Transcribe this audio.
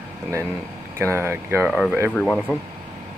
And then gonna go over every one of them.